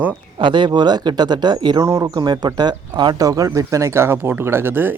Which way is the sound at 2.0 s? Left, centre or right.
Right.